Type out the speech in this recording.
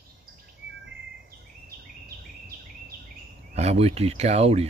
I wish these coyotes